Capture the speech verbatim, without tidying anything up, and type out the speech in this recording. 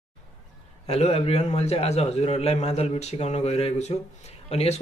Hello everyone, मैले चाहिँ आज हजुरहरूलाई मादल बिट सिकाउन गइरहेको छु। अनि यसको।